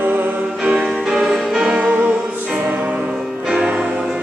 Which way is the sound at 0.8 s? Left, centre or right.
Centre.